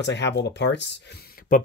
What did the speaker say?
Once I have all the parts. But